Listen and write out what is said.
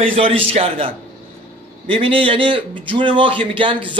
بیزاریش کردن. می‌بینی؟ یعنی جون ما که می‌گن.